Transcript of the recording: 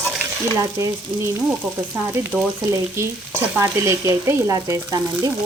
ఇలా నేను ఒక్కొక్కసారి దోశలేకి చపాతీలేకి అయితే ఇలా చేస్తానండి.